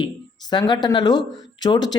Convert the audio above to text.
సంఘటనలు చోటు.